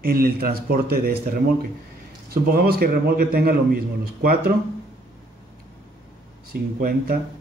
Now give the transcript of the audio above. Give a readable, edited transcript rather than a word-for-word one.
En el transporte de este remolque. Supongamos que el remolque tenga lo mismo, los 4, 50.